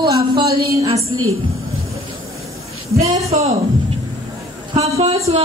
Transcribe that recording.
Have fallen asleep. Therefore, comfort one.